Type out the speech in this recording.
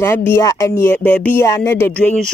Gyinabea ɛneɛ baabi a na dadua yi nso.